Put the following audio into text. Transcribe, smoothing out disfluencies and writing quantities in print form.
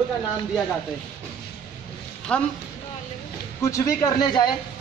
का नाम दिया जाता है। हम कुछ भी करने जाए।